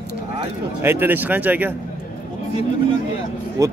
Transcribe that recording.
Aytilishi qancha aka? 37 million deyapti.